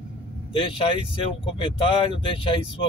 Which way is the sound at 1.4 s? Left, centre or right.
Left.